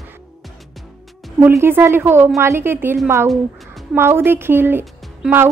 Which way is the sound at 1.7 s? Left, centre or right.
Right.